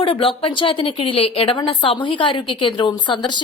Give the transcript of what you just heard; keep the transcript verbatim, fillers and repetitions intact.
Block പഞ്ചായത്തിന് കീഴിലെ എടവണ്ണ സാമൂഹികാരോഗ്യ കേന്ദ്രവും സന്ദർശിച്ചു.